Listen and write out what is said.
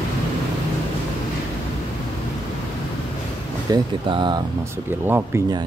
Oke, kita masuki lobinya.